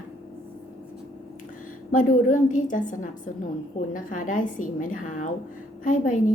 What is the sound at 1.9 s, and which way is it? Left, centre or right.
A woman's voice, left.